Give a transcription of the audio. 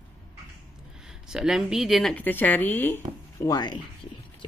Soalan B dia nak kita cari Y. Okay.